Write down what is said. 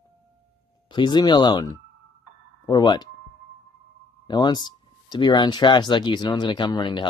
Please leave me alone. Or what? No one's to be around trash like you, so no one's gonna come running to help.